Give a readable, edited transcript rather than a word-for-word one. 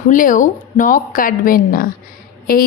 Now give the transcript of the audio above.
ভুলেও নখ কাটবেন না। এই।